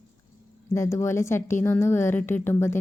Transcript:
ഇതുപോലെ ചട്ടിയിൽ നിന്നൊന്ന് വേറിട്ട് കിട്ടുമ്പോൾ.